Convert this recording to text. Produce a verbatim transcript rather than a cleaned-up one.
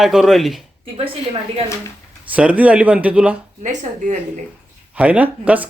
काय करू राहिली? ती बसली मांडी घालून. सर्दी झाली म्हणते तुला. लय सर्दी झाली लय. हाय ना? कस?